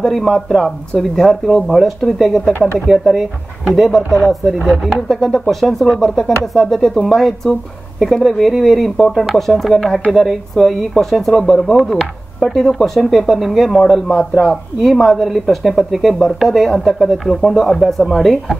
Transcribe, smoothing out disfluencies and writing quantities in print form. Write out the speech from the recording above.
ಮಾದರಿ ಮಾತ್ರ. ಸೊ ವಿದ್ಯಾರ್ಥಿಗಳು ಬಹಳಷ್ಟು ರೀತಿಯಾಗಿರ್ತಕ್ಕಂಥ ಕೇಳ್ತಾರೆ, ಇದೇ ಬರ್ತದ ಸರ್, ಇದೆ. ಇಲ್ಲಿರ್ತಕ್ಕಂಥ ಕ್ವಶನ್ಸ್ಗಳು ಬರ್ತಕ್ಕಂಥ ಸಾಧ್ಯತೆ ತುಂಬ ಹೆಚ್ಚು, ಯಾಕಂದರೆ very very important ಕ್ವಶನ್ಸ್ಗಳನ್ನ ಹಾಕಿದ್ದಾರೆ. ಸೊ ಈ ಕ್ವಶನ್ಸ್ಗಳು ಬರಬಹುದು, ಬಟ್ ಇದು ಕ್ವಶನ್ ಪೇಪರ್ ನಿಮಗೆ ಮಾಡೆಲ್ ಮಾತ್ರ. ಈ ಮಾದರಿಯಲ್ಲಿ ಪ್ರಶ್ನೆ ಪತ್ರಿಕೆ ಬರ್ತದೆ ಅಂತಕ್ಕಂಥ ತಿಳ್ಕೊಂಡು ಅಭ್ಯಾಸ ಮಾಡಿ.